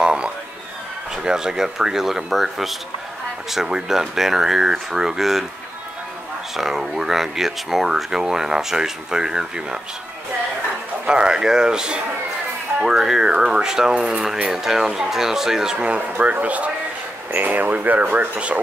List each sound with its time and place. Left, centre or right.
0.0 s a sound: centre
1.1 s speech: centre
6.5 s speech: centre
11.1 s speech: centre
15.8 s speech: right